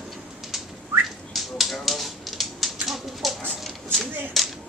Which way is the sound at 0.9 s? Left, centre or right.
Right.